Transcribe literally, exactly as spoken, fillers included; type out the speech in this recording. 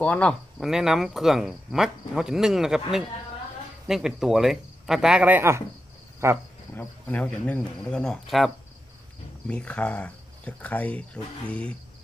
ก่อนเนาะมันแนะนำเครื่องมักเขาจะนึ่งนะครับนึ่ง นึ่งเป็นตัวเลยอาตาก็ได้อ่ะ ครับ ครับวันนี้เราจะนึ่งหนูแล้วกันเนาะ ครับ มีข่าจะไคร้รสดี